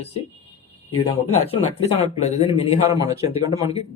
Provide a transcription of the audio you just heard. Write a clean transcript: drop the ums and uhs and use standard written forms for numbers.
ఈ విధంగా ఉంటుంది. యాక్చువల్ నెక్లెస్ అనట్లేదు, దీన్ని మినీ హారం అనొచ్చు. ఎందుకంటే మనకి.